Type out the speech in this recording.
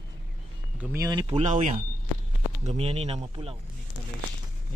Gemia ni pulau yang. Gemia ni nama pulau. Ni college.